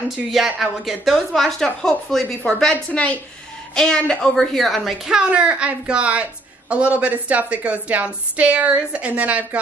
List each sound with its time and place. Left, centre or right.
0.1 s a woman's voice: centre
2.7 s a woman's voice: centre
5.3 s a woman's voice: centre